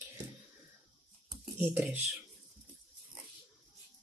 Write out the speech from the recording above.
Y 3.